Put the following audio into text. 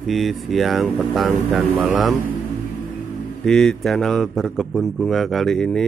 Pagi, siang, petang, dan malam. Di channel Berkebun Bunga kali ini